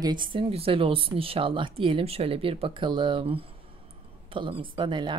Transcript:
Geçsin, güzel olsun inşallah diyelim. Şöyle bir bakalım falımızda neler.